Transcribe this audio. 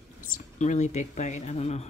It's a really big bite. I don't know.